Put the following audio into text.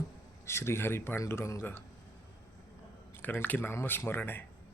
श्रीहरी पांडुरंग, कारण की नामस्मरण आहे.